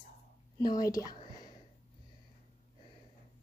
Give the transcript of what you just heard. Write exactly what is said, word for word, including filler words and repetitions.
No idea.